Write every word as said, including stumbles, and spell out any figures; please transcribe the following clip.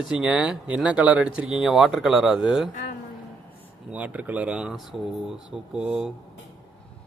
அடிச்சிங்க? என்ன colour அடிச்சிருக்கீங்க? Water கலரா அது? ஆமாங்க. வாட்டர் கலரா? So super.